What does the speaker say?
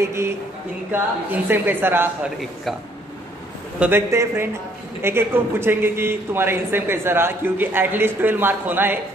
कि इनका इंसेम कैसा रहा हर एक का। तो देखते हैं फ्रेंड, एक एक को पूछेंगे कि तुम्हारा इंसेम कैसा रहा, क्योंकि at least 12 mark होना है।